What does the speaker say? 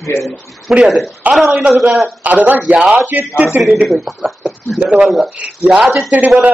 முடியாது. ஆனா நான் என்ன சொல்றேன், அதை தான் யாசித்து திருடிட்டு போயிட்டாங்க. யாசித்து திருடி.